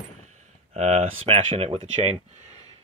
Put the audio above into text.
Smashing it with a chain.